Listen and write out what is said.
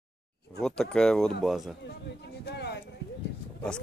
Вот такая вот база.